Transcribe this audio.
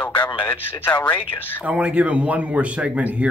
Government. It's outrageous. I want to give him one more segment here.